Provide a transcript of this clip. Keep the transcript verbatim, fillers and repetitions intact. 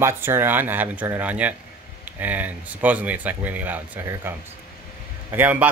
About to turn it on. I haven't turned it on yet. And supposedly it's like really loud, so here it comes. Okay, I'm about